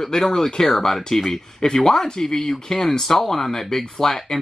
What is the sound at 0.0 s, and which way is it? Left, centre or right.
Speech, centre.